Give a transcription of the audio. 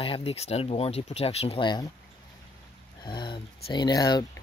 I have the extended warranty protection plan. So, you know,